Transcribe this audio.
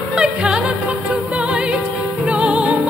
I cannot come tonight, no.